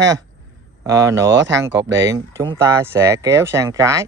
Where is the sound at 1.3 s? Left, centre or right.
Right.